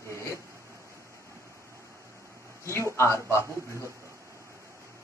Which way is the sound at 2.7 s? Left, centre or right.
Left.